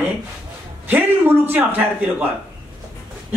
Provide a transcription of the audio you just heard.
फेरि मुलुक चाहिँ अप्ठ्यारोतिर गयो।